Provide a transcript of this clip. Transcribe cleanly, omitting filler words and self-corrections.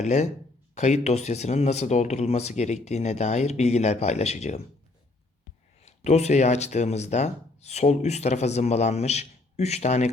Kayıt dosyasının nasıl doldurulması gerektiğine dair bilgiler paylaşacağım. Dosyayı açtığımızda sol üst tarafa zımbalanmış 3 tane.